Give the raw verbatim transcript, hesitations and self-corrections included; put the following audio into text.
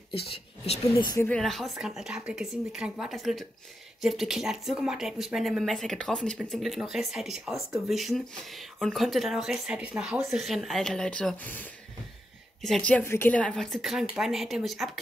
Ich, ich bin jetzt wieder nach Hause gerannt, Alter. Habt ihr gesehen, wie krank war das, Leute? Jeff the Killer hat so gemacht, er hat mich beinahe mit dem Messer getroffen. Ich bin zum Glück noch rechtzeitig ausgewichen und konnte dann auch rechtzeitig nach Hause rennen, Alter, Leute. Dieser Jeff the Killer war einfach zu krank. Beinahe hätte er mich abge...